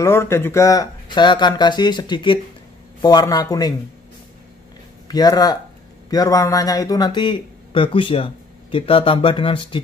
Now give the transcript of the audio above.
Telur, dan juga saya akan kasih sedikit pewarna kuning biar warnanya itu nanti bagus ya. Kita tambah dengan sedikit.